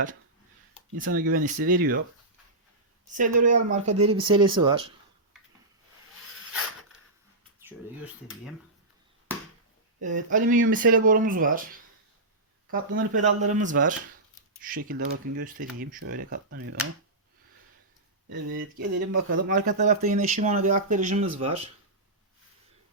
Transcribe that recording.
İnsana güven hissi veriyor. Selle Royal marka deri bir selesi var. Şöyle göstereyim. Evet, alüminyum bir sele borumuz var. Katlanır pedallarımız var. Şu şekilde bakın göstereyim. Şöyle katlanıyor. Evet, gelelim bakalım. Arka tarafta yine Shimano bir aktarıcımız var.